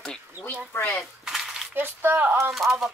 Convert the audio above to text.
Wheat bread. Here's the avocado.